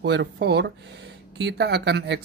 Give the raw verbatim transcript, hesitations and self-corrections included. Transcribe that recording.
Wherefore kita akan.